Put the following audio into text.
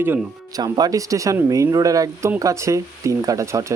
জন্য। Champahati station main রোডের একদম কাছে 3 কাঠা 6।